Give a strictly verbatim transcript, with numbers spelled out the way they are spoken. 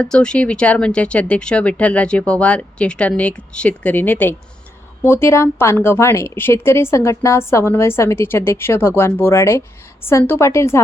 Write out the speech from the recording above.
जोशी, विचार मंचाचे अध्यक्ष विठ्ठलराजे पवार, ज्येष्ठ नेक शेतकरी नेते मोतीराम पानगव्हाणे, शेतकरी संघटना समन्वय समितीचे अध्यक्ष भगवान बोराडे, संतू पाटील.